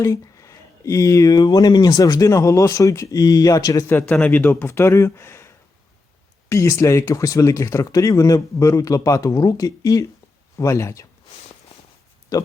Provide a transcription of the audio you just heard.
І вони мені завжди наголошують, і я через це на відео повторюю, після якихось великих тракторів вони беруть лопату в руки і валять.